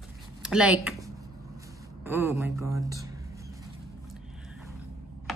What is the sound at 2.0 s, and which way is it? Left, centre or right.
Speech, centre.